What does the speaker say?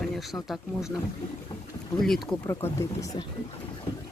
Звісно, так можна влітку прокатитися.